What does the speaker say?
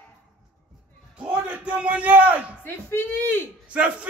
Trop de témoignages. C'est fini. C'est fini.